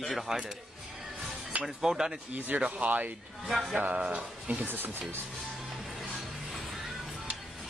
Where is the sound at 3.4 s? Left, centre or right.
Centre.